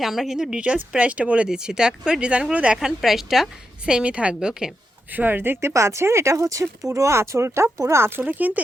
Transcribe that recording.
আমরা কিন্তু ডিটেলস প্রাইসটা বলে দিচ্ছি। তো এক করে ডিজাইনগুলো দেখান, প্রাইসটা সেমই থাকবে। ওকে, দেখতে পাচ্ছেন এটা হচ্ছে পুরো আঁচলটা, পুরো আঁচলে কিন্তু।